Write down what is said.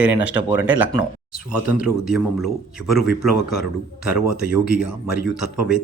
నష్టపోరంటే లక్నో. స్వాతంత్ర ఉద్యమంలో ఎవరు విప్లవకారుడు, తరువాత యోగిగా మరియు తత్వవేత్త?